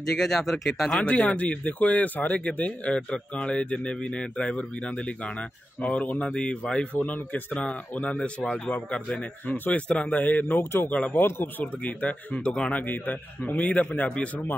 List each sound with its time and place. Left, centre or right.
0.2 s speech: centre
1.0 s speech: left
7.0 s speech: left
10.6 s speech: left
10.9 s speech: left
11.1 s speech: left
11.6 s speech: left
12.8 s speech: left